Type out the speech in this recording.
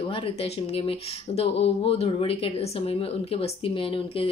वहाँ रहता है शिमगे में। तो वो धुड़वड़ी के समय में उनके बस्ती में यानी उनके।